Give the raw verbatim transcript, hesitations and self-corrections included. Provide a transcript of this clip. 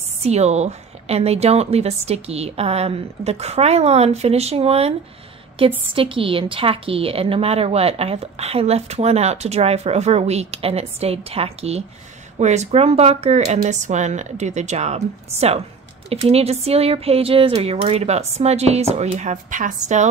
Seal, and they don't leave a sticky. Um, the Krylon finishing one gets sticky and tacky, and no matter what, I, I left one out to dry for over a week and it stayed tacky. Whereas Grumbacher and this one do the job. So if you need to seal your pages, or you're worried about smudgies, or you have pastel